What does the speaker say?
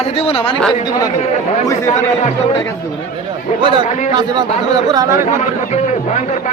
দিব না, মানে দিব না তো। কইছে মানে কাছে দিব না। ওই কাছে বান্ধা।